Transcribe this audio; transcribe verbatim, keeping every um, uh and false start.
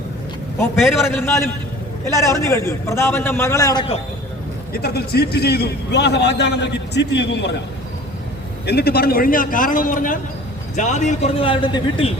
ഓ പേര് പറയുന്നില്ല, എന്നാലും എല്ലാവരും അറിഞ്ഞു കഴിഞ്ഞു. പ്രതാപന്റെ മകളെ അടക്കം ഇത്തരത്തിൽ ചീറ്റ് ചെയ്തു, വിവാഹ വാഗ്ദാനം നൽകി ചീറ്റ് ചെയ്തു എന്ന് പറഞ്ഞാൽ, എന്നിട്ട് പറഞ്ഞു ഒഴിഞ്ഞ കാരണം എന്ന് പറഞ്ഞാൽ ജാതിയിൽ കുറഞ്ഞതായിട്ട് എന്റെ വീട്ടിൽ.